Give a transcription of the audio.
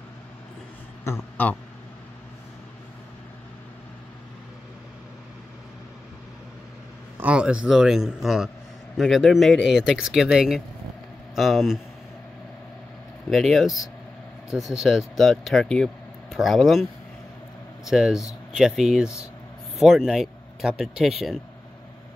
Oh. Oh, it's loading. Oh. Okay, they made a Thanksgiving videos. So this says the turkey problem. It says Jeffy's Fortnite competition.